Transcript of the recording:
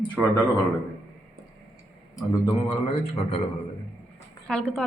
ছোলার ডালও ভালো লাগে, আলুর দমও ভালো লাগে, ছোলার ডালও ভালো লাগে। কালকে তো।